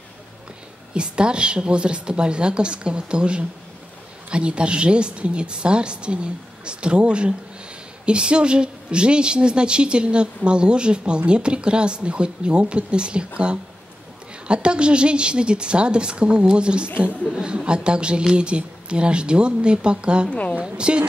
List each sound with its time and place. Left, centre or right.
0.9 s a woman's voice: right
20.2 s a woman's voice: left
20.6 s a woman's voice: right